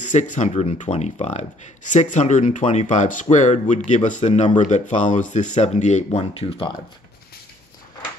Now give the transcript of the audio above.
625. 625 squared would give us the number that follows this 78,125.